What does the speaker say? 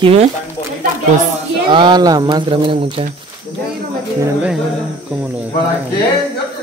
Aquí ve. Pues a la máscara, miren mucha. Miren, ve cómo lo ¿Para qué?